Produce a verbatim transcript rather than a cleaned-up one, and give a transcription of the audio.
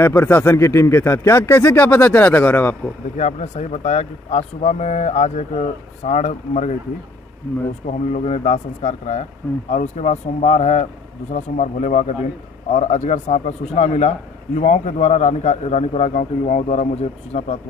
प्रशासन की टीम के साथ। क्या कैसे क्या पता चला था गौरव आपको? देखिए, आपने सही बताया कि आज सुबह में आज एक सांड मर गई थी, तो उसको हम लोगों ने दाह संस्कार कराया और उसके बाद सोमवार है, दूसरा सोमवार भोले बाबा का दिन, और अजगर सांप का सूचना मिला युवाओं के द्वारा, रानी का रानीपुरा गांव के युवाओं द्वारा मुझे सूचना प्राप्त।